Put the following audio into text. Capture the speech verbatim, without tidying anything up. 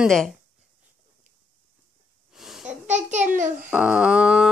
돼. 어.